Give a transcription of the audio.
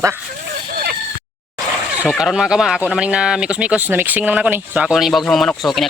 Ta. So karon mga kauma, ako naman ning na mikos-mikos, na mixing naman ako ni. So ako ni ibawog sa mga manok. So kini.